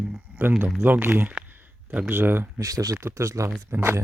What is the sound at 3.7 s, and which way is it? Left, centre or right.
Speech, right.